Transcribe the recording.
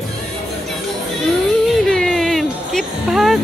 Miren, qué padre.